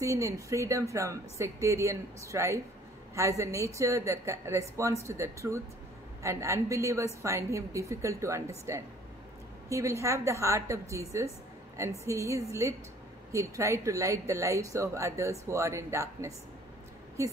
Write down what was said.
Seen in freedom from sectarian strife, has a nature that responds to the truth, and unbelievers find him difficult to understand. He will have the heart of Jesus, and as he is lit, he'll try to light the lives of others who are in darkness. His